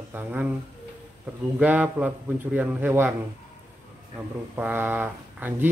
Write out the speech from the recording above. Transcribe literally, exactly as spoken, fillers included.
Tangan terduga pelaku pencurian hewan berupa anjing.